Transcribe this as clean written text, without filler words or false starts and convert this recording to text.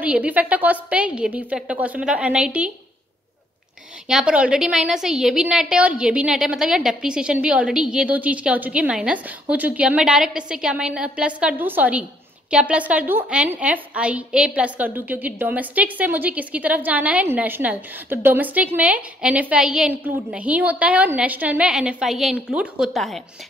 ये भी factor cost पे, ये भी फैक्टर कॉस्ट पे, मतलब NIT यहाँ पर ऑलरेडी माइनस है, ये भी नेट है और ये भी नेट है, मतलब यहाँ डेप्रिसिएशन भी ऑलरेडी, ये दो चीज क्या हो चुकी है, माइनस हो चुकी है। अब मैं डायरेक्ट इससे क्या माइनस प्लस कर दूं, सॉरी क्या प्लस कर दूं, NFIA plus कर दूं, क्योंकि डोमेस्टिक से मुझे किसकी तरफ जाना है, नेशनल। तो डोमेस्टिक में NFIA include नहीं होता है और नेशनल में NFIA include होता है।